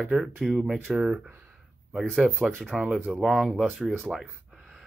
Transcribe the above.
To make sure, like I said, Flexatron lives a long, lustrous life.